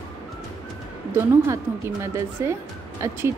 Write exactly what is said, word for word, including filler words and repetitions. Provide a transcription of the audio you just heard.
दोनों हाथों की मदद से अच्छी।